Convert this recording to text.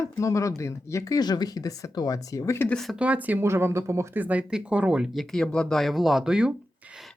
Номер один. Який же вихід із ситуації? Вихід із ситуації може вам допомогти знайти король, який обладає владою.